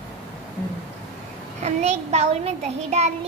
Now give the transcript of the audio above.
हमने एक बाउल में दही डाल ली।